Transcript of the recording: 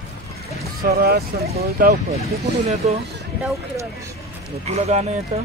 स्वराज संतोष डावकर. तू कुठून येतो? डावखरवाडी. तुला गाणं येतं?